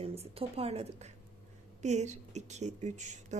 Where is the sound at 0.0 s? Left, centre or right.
Right.